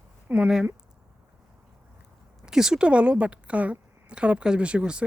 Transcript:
মানে কিছুটা ভালো, বাট খারাপ কাজ বেশি করছে।